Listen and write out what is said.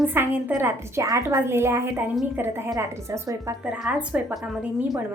सांगेन तर रात्रीचे 8 वाजलेले आहेत आणि मी करत आहे रात्रीचा स्वयंपाक. तर आज स्वयंपाकामध्ये मी बनवत